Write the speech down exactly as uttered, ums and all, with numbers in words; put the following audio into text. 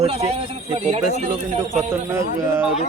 হচ্ছে। এই প্রবেশগুলো কিন্তু খতরনাক। আহ, রূপ।